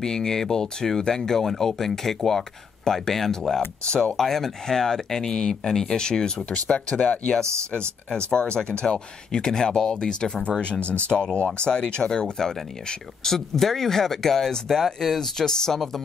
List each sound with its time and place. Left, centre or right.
0.0 s speech: left
6.5 s speech: left
8.1 s speech: left
10.6 s speech: left; by 15.8 s centre